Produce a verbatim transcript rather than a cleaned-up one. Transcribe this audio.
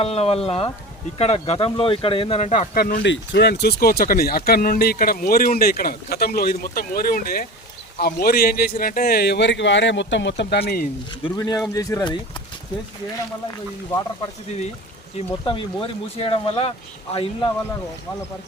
వల్ల ఇక్కడ గతంలో ఇక్కడ ఏంటంటే అక్కడ నుండి చూడండి, చూసుకోవచ్చు అక్కడ అక్కడ నుండి ఇక్కడ మోరి ఉండే. ఇక్కడ గతంలో ఇది మొత్తం మోరి ఉండే. ఆ మోరి ఏం చేసిరంటే ఎవరికి వారే మొత్తం మొత్తం దాన్ని దుర్వినియోగం చేసిర్రు. అది చేసి చేయడం వల్ల ఇగో ఈ వాటర్ పరిస్థితి ఇది. ఈ మొత్తం ఈ మోరి మూసేయడం వల్ల ఆ ఇండ్ల వల్ల వాళ్ళ పరిస్థితి.